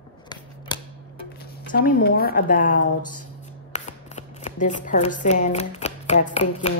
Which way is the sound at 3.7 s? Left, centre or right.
Left.